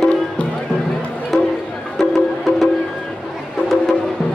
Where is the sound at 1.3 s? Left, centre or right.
Centre.